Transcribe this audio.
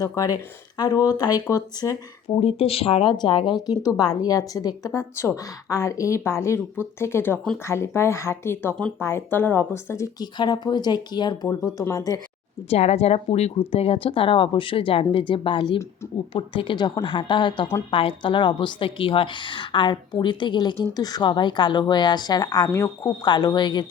করে, আর ও তাই করছে। পুরীতে সারা জায়গায় কিন্তু বালি আছে, দেখতে পাচ্ছ? আর এই বালির উপর থেকে যখন খালি পায়ে হাঁটি তখন পায়ের তলার অবস্থা যে কী খারাপ হয়ে যায়, কী আর বলবো তোমাদের। যারা যারা পুরী ঘুরতে গেছো তারা অবশ্যই জানবে যে বালির উপর থেকে যখন হাঁটা হয় তখন পায়ের তলার অবস্থা কী হয়। আর পুরীতে গেলে কিন্তু সবাই কালো হয়ে আসে, আর আমিও খুব কালো হয়ে গেছি।